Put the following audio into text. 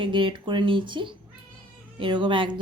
Great করে নিয়েছি। এরকম একদম।